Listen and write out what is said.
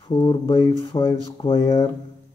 4 by 5 square.